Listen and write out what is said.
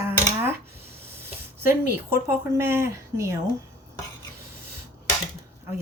เส้นหมี่โคตรพ่อโคตรแม่เหนียว